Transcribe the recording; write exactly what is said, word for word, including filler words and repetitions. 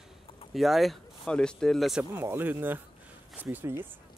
Jeg har lyst til. Se på Mali, hun eh, spiser is.